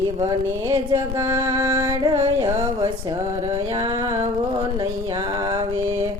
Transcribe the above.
જીવને જગાડ, અવસર આવો નહીં આવે.